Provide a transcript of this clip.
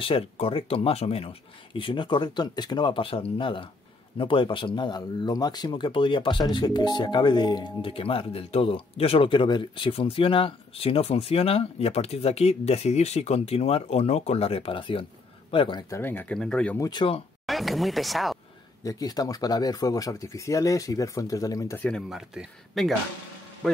Ser correcto más o menos. Y si no es correcto es que no va a pasar nada. No puede pasar nada. Lo máximo que podría pasar es que se acabe de quemar del todo. Yo solo quiero ver si funciona, si no funciona, y a partir de aquí decidir si continuar o no con la reparación. Voy a conectar, venga, que me enrollo mucho. Que muy pesado. Y aquí estamos para ver fuegos artificiales y ver fuentes de alimentación en Marte. Venga, voy